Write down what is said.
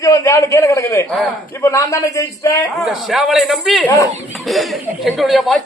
சேவல் கீழே கிடக்குது. இப்ப நான் தானே ஜெயிச்சிட்டேன். இந்த சேவலை நம்பி எங்களுடைய.